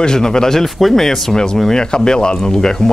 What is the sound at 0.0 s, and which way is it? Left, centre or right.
Speech, centre.